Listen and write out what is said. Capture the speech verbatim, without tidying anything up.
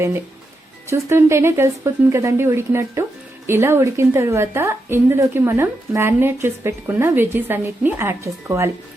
చూస్తుంటేనే తెలిసిపోతుంది కదండి ఉడికినట్టు. ఇలా ఉడికిన తర్వాత ఇందులోకి మనం మ్యారినేట్ చేసి పెట్టుకున్న వెజ్జెస్ అన్నిటిని యాడ్ చేసుకోవాలి.